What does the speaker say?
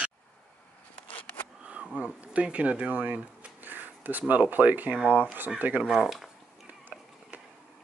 What I'm thinking of doing, this metal plate came off, so I'm thinking about